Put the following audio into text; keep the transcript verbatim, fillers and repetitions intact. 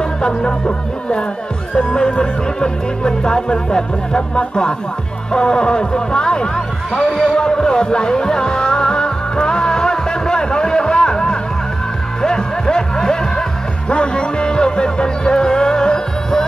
ตำน้ำตกนี่นาทำไมมันจี๊ดมันจี๊ดมันจ๊าดมันแสบมันแซ่บมากกว่า โอ้ยสุดท้ายเขาเรียกว่าโกรธไหลย้อนเต้นด้วยเขาเรียกว่า เฮ้เฮ้เฮ้ ผู้หญิงนี่อยู่เป็นกันเยอะ